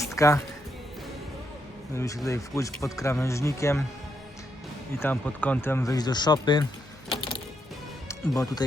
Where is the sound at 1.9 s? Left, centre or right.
Centre.